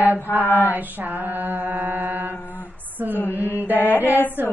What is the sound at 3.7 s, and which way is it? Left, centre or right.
Mantra, left.